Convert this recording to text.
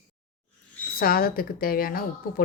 சாதத்துக்கு தேவையான உப்பு.